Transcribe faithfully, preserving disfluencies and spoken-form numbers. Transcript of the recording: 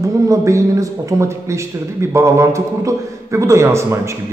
Bununla beyniniz otomatikleştirdi, bir bağlantı kurdu ve bu da yansımaymış gibi.